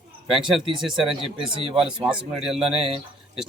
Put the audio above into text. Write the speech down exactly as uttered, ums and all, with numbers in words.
Pension తీసేశారని చెప్పేసి వాళ్ళు social మీడియాలోనే.